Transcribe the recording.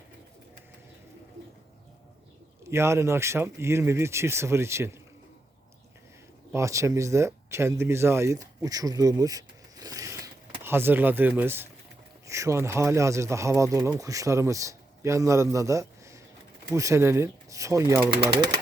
Yarın akşam 21.00 için bahçemizde kendimize ait uçurduğumuz, hazırladığımız, şu an hali hazırda havada olan kuşlarımız. Yanlarında da bu senenin son yavruları.